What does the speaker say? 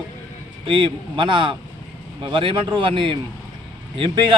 ఈ మన వారు ఏమంటారు వారిని ఎంపీగా.